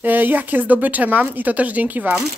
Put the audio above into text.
jakie zdobycze mam i to też dzięki Wam.